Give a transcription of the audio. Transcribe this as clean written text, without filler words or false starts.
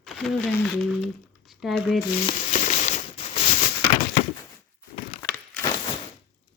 చూడండి, స్ట్రాబెర్రీ.